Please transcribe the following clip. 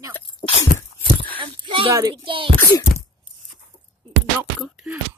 No. I'm playing Got it. The game. No, go down.